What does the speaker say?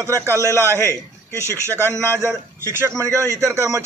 पत्रक काढलेलं आहे की शिक्षकांना जर शिक्षक म्हणजे इतर कर्मचारी.